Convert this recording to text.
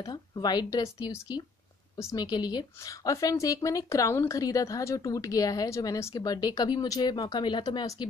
था, white dress थी उसकी, उसमें के लिए। और फ्रेंड्स एक मैंने क्राउन ख़रीदा था जो टूट गया है, जो मैंने उसके बर्थडे, कभी मुझे मौका मिला तो मैं उसकी।